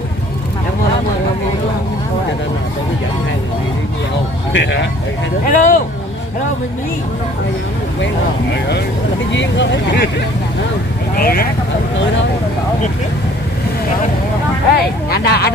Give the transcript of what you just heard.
Cho nên là tôi mới dẫn hai người này đi mua đồ. Hello, hello with me. Quen rồi. Là cái duyên thôi. Cười thôi. Hey, anh.